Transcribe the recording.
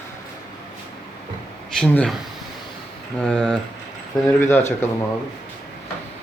Şimdi feneri bir daha çakalım abi.